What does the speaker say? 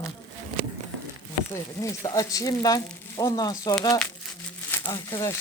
Neyse açayım ben. Ondan sonra arkadaşlar.